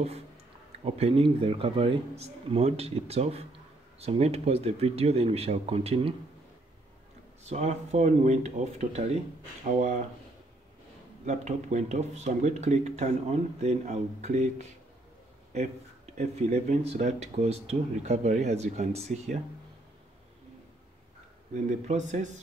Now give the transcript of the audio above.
Opening the recovery mode itself. So I'm going to pause the video, then we shall continue. So our phone went off totally, our laptop went off. So I'm going to click turn on, then I'll click F11, so that goes to recovery, as you can see here. Then the process